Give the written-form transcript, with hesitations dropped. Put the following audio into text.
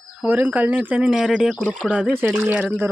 வெறும் கழநீர் தண்ணி நேரடியாக கொடுக்கக்கூடாது, செடிங்க இறந்துரும்.